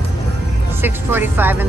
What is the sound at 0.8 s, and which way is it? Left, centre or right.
Speech, centre.